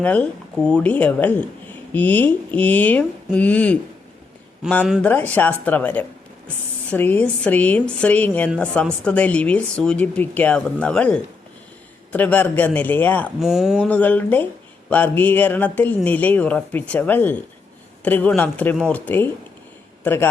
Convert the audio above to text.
കൂടിയവൾ. ഈ ഈം ഈ മന്ത്രശാസ്ത്രപരം. ശ്രീ ശ്രീം ശ്രീം എന്ന സംസ്കൃത ലിപിയിൽ സൂചിപ്പിക്കാവുന്നവൾ. ത്രിവർഗനിലയ മൂന്നുകളുടെ വർഗീകരണത്തിൽ നിലയുറപ്പിച്ചവൾ. ത്രിഗുണം ത്രിമൂർത്തി.